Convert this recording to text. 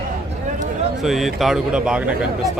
So ఈ తాడు కూడా బాగానే కనిపిస్తా.